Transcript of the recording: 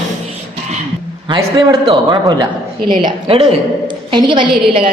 Ice cream എടുത്തോ, കുഴപ്പമില്ല. ഇല്ല ഇല്ല. എട്. എനിക്ക് വലിയ എരിയില്ല.